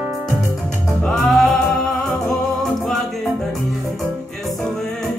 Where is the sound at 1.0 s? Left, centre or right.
Centre.